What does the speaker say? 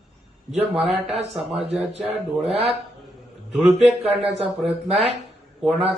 जे मराठा समाजाच्या डोळ्यात धुळफेक करण्याचा प्रयत्न आहे कोणा.